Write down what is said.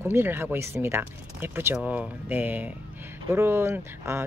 고민을 하고 있습니다. 예쁘죠? 네. 요런.